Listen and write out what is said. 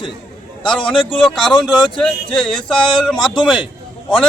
তার অনেকগুলো কারণ রয়েছে যে এসআইয়ের মাধ্যমে অনেক।